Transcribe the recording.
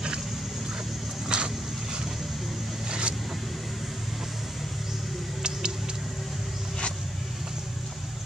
(no speech)